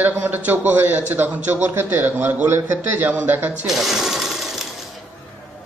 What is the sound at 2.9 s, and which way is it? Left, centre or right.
Speech, right.